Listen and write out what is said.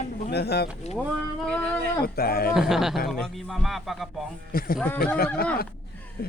นะครับ โอ้ ตายนะครับ บอกว่ามีมาม่าปลากระป๋อง